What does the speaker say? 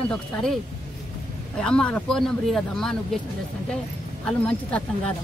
ఒకసారి అమ్మ వాళ్ళ ఫోన్ నెంబర్ ఇరదమ్మా నువ్వు చేసిన చేస్తుంటే వాళ్ళు మంచి తత్వం కాదు.